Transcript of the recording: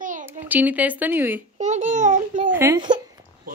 चीनी तेज तो नहीं हुई है?